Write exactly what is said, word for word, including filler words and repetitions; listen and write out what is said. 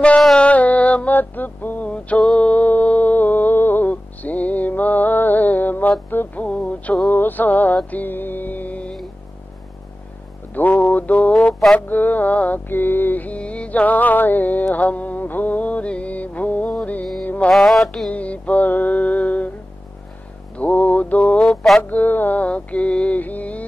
सीमाएं मत पूछो, सीमाएं मत पूछो साथी। दो दो पग के ही जाए हम भूरी भूरी माटी पर, दो दो पग के ही।